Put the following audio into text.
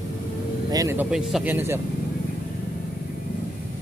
Ayan, ito po yung sasakyan ni sir.